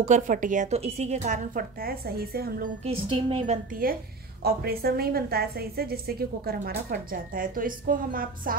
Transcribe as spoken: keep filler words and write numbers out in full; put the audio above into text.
Cooker फट गया। तो इसी के कारण फटता है, सही से हम लोगों की स्टीम नहीं बनती है और प्रेशर नहीं बनता है सही से, जिससे कि कुकर हमारा फट जाता है। तो इसको हम आप साफ।